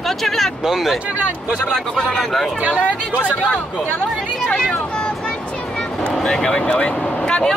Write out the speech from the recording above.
Coche blanco. ¿Dónde? Coche blanco. Coche blanco, coche blanco. Blanco. Ya lo he dicho Coche yo. Blanco. Ya lo he dicho yo. Coche blanco. Venga, venga, ven. Camión.